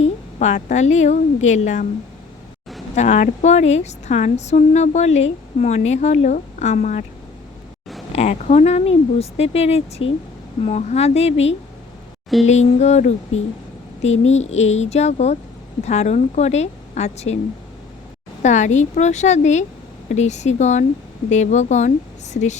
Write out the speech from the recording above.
পাতালেও গেলাম। তারপরে স্থান শূন্য বলে মনে হলো আমার। এখন আমি বুঝতে পেরেছি মহাদেবী লিঙ্গরূপী, তিনি এই জগৎ ধারণ করে আছেন। তারই প্রসাদে ঋষিগণ, দেবগণ সৃষ্টি।